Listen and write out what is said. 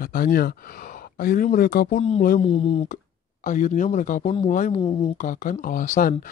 Katanya. Akhirnya mereka pun mulai mengemukakan alasan.